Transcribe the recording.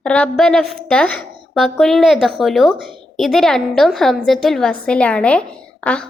റബ്ബനഫ്തഹ് വഖുൽന ദഖുലു, ഇത് രണ്ടും ഹംസത്തുൽ വസ്ലാണ്.